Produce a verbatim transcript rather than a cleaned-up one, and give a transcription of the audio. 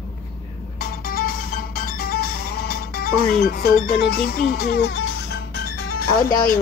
I'm so gonna defeat you. Oh no, you.